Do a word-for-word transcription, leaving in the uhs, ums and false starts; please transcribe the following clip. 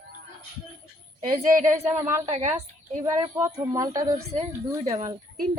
এই যে এটা হচ্ছে আমার মালটা গাছ, এবারে প্রথম মালটা ধরছে, দুইটা মাল, তিনটা।